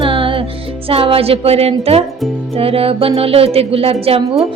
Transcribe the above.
6 वाजेपर्यंत. तर बनवले होते गुलाबजामू.